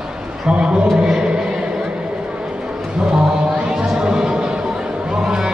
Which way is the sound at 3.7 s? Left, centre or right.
Centre.